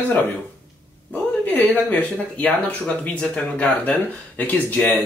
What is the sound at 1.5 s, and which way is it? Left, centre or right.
Speech, left.